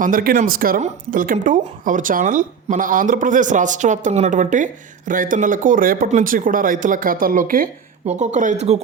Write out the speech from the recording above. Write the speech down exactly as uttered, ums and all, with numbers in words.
అందరికీ నమస్కారం. Welcome to our channel. మన ఆంధ్రప్రదేశ్ రాష్ట్ర వ్యాప్తంగా ఉన్నటువంటి రైతన్నలకు రేపటి నుంచి కూడా రైతుల ఖాతాల్లోకి ఒక్కొక్క రైతుకు.